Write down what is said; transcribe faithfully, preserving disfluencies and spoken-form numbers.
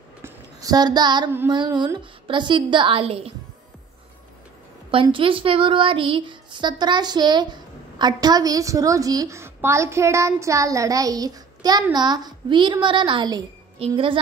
सरदार म्हणून प्रसिद्ध आले. पंचवीस फेब्रुवारी सतराशे अठ्ठावीस रोजी पालखेडाच्या लढाईत त्यांना वीरमरण आले. इंग्रजांनी.